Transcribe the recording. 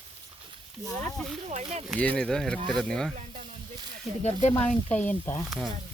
ಏನಿದು ಹೆರಗ್ತಿರೋದು ನೀವು? ಇದು ಗದ್ದೆ ಮಾವಿನಕಾಯಿ ಅಂತ. ಹಾಂ.